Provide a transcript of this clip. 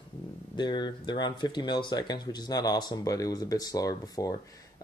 They're around 50 milliseconds, which is not awesome, but it was a bit slower before.